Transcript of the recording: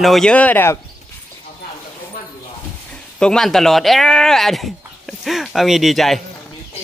โนเยอะนะครับ ตกมันตลอด เอ๊ะ มีดีใจ